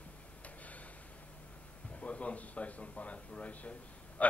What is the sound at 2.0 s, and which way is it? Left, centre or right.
A man's voice, left.